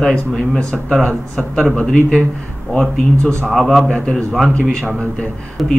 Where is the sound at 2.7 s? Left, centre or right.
Centre.